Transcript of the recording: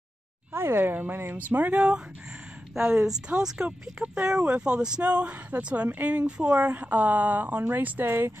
Hi there, my name's Margot. That is Telescope Peak up there with all the snow. That's what I'm aiming for on race day.